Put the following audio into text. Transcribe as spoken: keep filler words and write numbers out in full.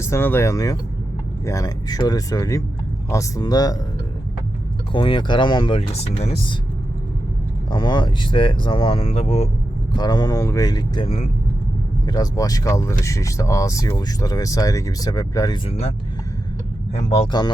Macaristan'a dayanıyor. Yani şöyle söyleyeyim. Aslında Konya Karaman bölgesindeniz. Ama işte zamanında bu Karamanoğlu beyliklerinin biraz baş kaldırışı, işte asi oluşları vesaire gibi sebepler yüzünden hem Balkanlar